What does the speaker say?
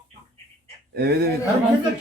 Evet. Herkese.